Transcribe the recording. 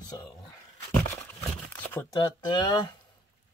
So let's put that there.